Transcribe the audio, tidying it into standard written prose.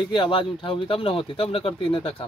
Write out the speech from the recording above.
कि आवाज उठाबी तब न होती, तब न करती नेता काम।